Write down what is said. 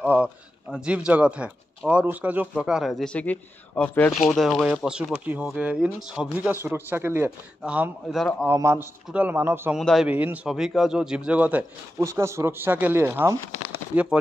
जीव जगत है और उसका जो प्रकार है, जैसे कि पेड़ पौधे हो गए, पशु पक्षी हो गए, इन सभी का सुरक्षा के लिए हम इधर टोटल मानव समुदाय भी इन सभी का जो जीव जगत है उसका सुरक्षा के लिए हम ये।